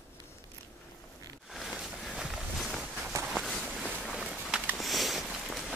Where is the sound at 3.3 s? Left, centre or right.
Centre.